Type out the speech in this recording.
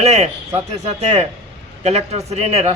અને સાથે સાથે કલેક્ટરશ્રીને.